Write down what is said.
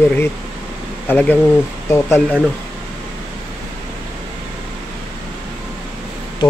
Overheat. Talagang total ano,